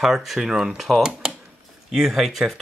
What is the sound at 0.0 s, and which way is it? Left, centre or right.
Speech, centre.